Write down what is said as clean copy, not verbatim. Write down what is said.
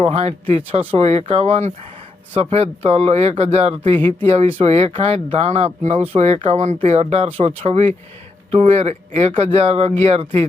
60થી 651, સફેદ તલ 1000થી 2761, ધાણા 951થી 1826, તુવેર 1011થી.